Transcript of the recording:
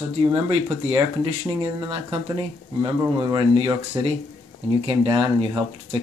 So do you remember you put the air conditioning in that company? Remember when we were in New York City and you came down and you helped fix